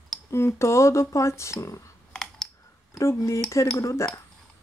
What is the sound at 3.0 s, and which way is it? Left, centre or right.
Speech, left.